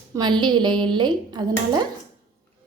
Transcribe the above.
மல்லி இலை இல்லை, அதனால்.